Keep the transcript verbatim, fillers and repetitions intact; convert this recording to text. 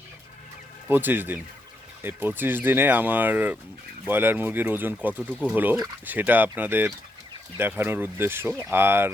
পঁচিশ দিন। এই পঁচিশ দিনে আমার ব্রয়লার মুরগির ওজন কতটুকু হলো সেটা আপনাদের দেখানোর উদ্দেশ্য। আর।